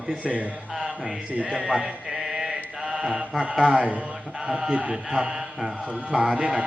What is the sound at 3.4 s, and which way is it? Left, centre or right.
A man's voice, centre.